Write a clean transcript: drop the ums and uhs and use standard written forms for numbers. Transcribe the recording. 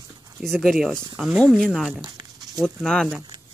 И загорелось. Оно мне надо. Вот надо.